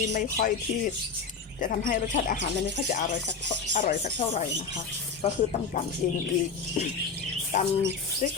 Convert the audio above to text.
ไม่ค่อยที่ จะทำให้รสชาติอาหารมันไม่ค่อยจะอร่อยสักเท่าไหร่นะคะ ก็คือต้องตำเองอีก ตำพริก